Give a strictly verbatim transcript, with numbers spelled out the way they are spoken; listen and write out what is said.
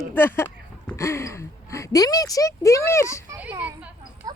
Demir çek, Demir.